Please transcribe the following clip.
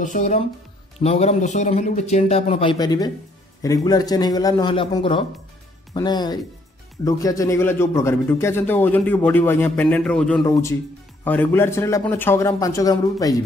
10 ଗ୍ରାମ, 9 ଗ୍ରାମ, 10 ଗ୍ରାମ ହେଲେ ଗୋଟେ ଚେନ୍ଟା ଆପଣ ପାଇପାରିବେ। ରେଗୁଲାର ଚେନ୍ ହେଇଗଲା, ନହେଲେ ଆପଣଙ୍କର ମାନେ ଡୋକିଆ ଚେନ୍ ହେଇଗଲା, ଯେଉଁ ପ୍ରକାର ବି। ଡୋକିଆ ଚେନ୍ ତ ଓଜନ ଟିକେ ବଢ଼ିବ ଆଜ୍ଞା, ପେଣ୍ଡେଣ୍ଟର ଓଜନ ରହୁଛି। ଆଉ ରେଗୁଲାର ଚେନ୍ ହେଲେ ଆପଣ 6 ଗ୍ରାମ, 5 ଗ୍ରାମରୁ ବି ପାଇଯିବେ।